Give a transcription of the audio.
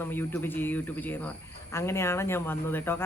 YouTube ചെയ്യുന്നത്. അങ്ങനെയാണ് ഞാൻ വന്നത് കേട്ടോ.